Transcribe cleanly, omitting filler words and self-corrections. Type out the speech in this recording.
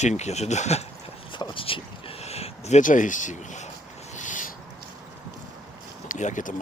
Odcinki, znaczy dwa odcinki. Dwie części. Jakie to ma?